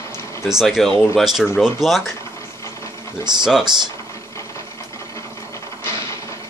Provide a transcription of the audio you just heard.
There's like an old Western roadblock? This sucks.